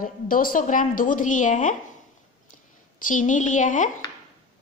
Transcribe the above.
200 ग्राम दूध लिया है, चीनी लिया है।